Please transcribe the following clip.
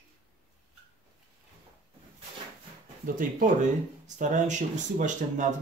Do tej pory starałem się usuwać ten nadmiar.